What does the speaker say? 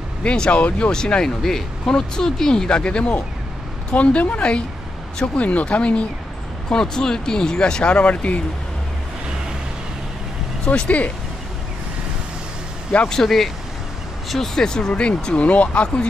電車を利用しないので、この通勤費だけでもとんでもない職員のためにこの通勤費が支払われている。そして役所で出世する連中の悪事。